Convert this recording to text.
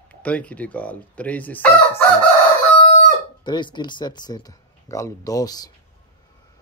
Tanque de galo, 3,700. 3,7 kg. Galo dócil.